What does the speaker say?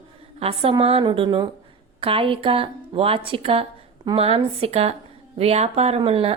అసమానుడును, కాయిక వాచిక మానసిక వ్యాపారములన.